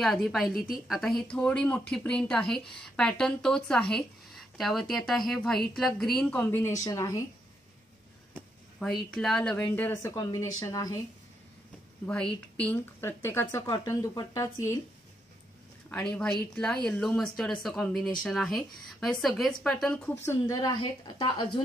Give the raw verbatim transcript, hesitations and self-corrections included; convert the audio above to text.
आधी पाहिली ती. आता ही थोडी मोठी प्रिंट आहे, पॅटर्न तोच आहे. त्यावरती आता हे व्हाईटला ग्रीन कॉम्बिनेशन आहे, व्हाईटला लव्हेंडर असं कॉम्बिनेशन आहे, व्हाईट पिंक, प्रत्येकाचा कॉटन दुपट्टाच येईल आणि व्हाईटला येल्लो मस्टर्ड असं कॉम्बिनेशन आहे. म्हणजे सगळेच पॅटर्न खूप सुंदर आहेत. आता अजून.